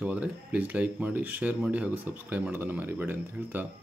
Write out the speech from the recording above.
ಇಷ್ಟವಾದರೆ please like ಮಾಡಿ, share ಮಾಡಿ ಹಾಗೂ ಸಬ್ಸ್ಕ್ರೈಬ್ ಮಾಡೋದನ್ನು ಮರಿಬೇಡಿ ಅಂತ ಹೇಳ್ತಾ.